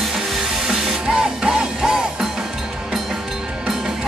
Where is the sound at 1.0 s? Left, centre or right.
Centre.